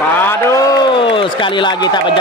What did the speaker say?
Aduh, sekali lagi tak.